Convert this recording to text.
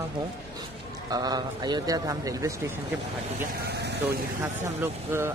हूँ अयोध्या धाम railway station के बाहर, ठीक है। तो यहाँ से हम लोग।